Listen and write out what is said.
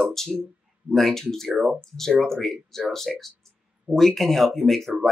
2-920-0306. We can help you make the right